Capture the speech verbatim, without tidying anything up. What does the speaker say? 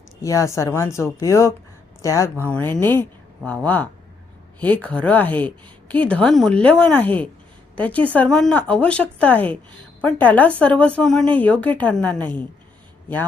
या सर्वांचा उपयोग त्याग भावनेने व्हावा. हे खरं आहे की धन मूल्यवान आहे, त्याची सर्वांना आवश्यकता आहे, पण त्याला सर्वस्व म्हणणे योग्य ठरणार नाही. या.